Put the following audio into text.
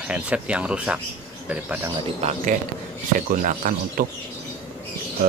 Handset yang rusak. Daripada nggak dipakai, saya gunakan untuk.